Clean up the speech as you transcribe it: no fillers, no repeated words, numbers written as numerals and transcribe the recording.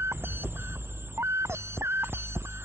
(no speech)